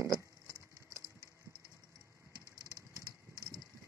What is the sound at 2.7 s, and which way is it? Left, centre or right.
Vehicle, right.